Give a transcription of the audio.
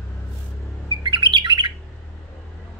(no speech)